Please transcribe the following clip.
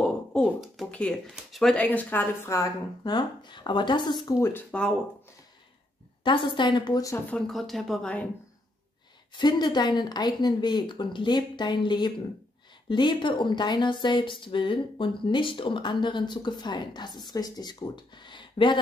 Oh, okay. Ich wollte eigentlich gerade fragen, ne? Aber das ist gut. Wow. Das ist deine Botschaft von Kurt Tepperwein. Finde deinen eigenen Weg und leb dein Leben. Lebe um deiner selbst willen und nicht um anderen zu gefallen. Das ist richtig gut. Wer